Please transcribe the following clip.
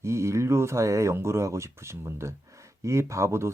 이 인류사에 연구를 하고 싶으신 분들, 이 바보도.